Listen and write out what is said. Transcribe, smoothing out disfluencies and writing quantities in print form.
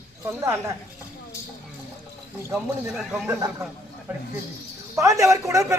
சொந்த அண்ணன். நீ கம்முன்னு நின்னு கம்முன்னு இருப்ப. பாண்டவருக்கு உடல்.